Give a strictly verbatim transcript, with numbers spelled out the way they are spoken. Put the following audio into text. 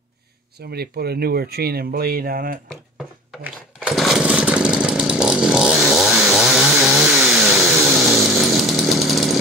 Somebody put a newer chain and blade on it.